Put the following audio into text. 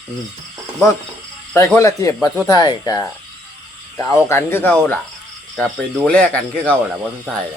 บ่ไปคนละทีบบัดสุดท้ายก็เอากันคือเก่าล่ะก็ไปดูแลกันคือเก่าล่ะบ่สุดท้าย